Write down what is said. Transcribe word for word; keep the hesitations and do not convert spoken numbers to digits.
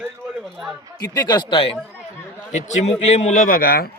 किती कष्ट आहे. हे चिमुकले मुलं बघा.